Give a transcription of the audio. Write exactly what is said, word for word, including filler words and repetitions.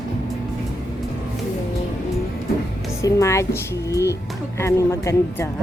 Yun. Si Maggie, aming maganda.